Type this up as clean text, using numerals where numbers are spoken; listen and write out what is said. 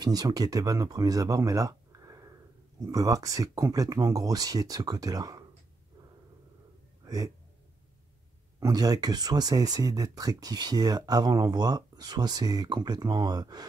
Finition qui était bonne au premier abord, mais là, vous pouvez voir que c'est complètement grossier de ce côté-là. Et on dirait que soit ça a essayé d'être rectifié avant l'envoi, soit c'est complètement